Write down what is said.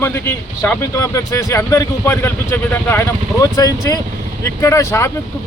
మందికి shopping complex చేసి అందరికీ ఉపాధి కల్పించే విధంగా ఆయన ప్రోత్సహించి ఇక్కడ షాపింగ్.